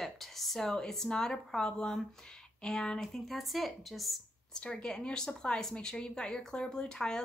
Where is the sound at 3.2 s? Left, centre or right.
Centre.